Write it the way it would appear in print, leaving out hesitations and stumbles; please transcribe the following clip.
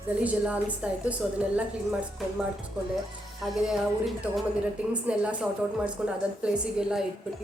ಗಲೀಜೆಲ್ಲ ಅನಿಸ್ತಾ ಇತ್ತು. ಸೊ ಅದನ್ನೆಲ್ಲ ಕ್ಲೀನ್ ಮಾಡಿಸ್ಕೊಂಡೆ. ಹಾಗೆಯೇ ಊರಿಗೆ ತೊಗೊಂಬಂದಿರೋ ಥಿಂಗ್ಸ್ನೆಲ್ಲ ಸಾರ್ಟ್ ಔಟ್ ಮಾಡಿಸ್ಕೊಂಡು ಅದಾದ ಪ್ಲೇಸಿಗೆಲ್ಲ ಇಟ್ಬಿಟ್ಟು.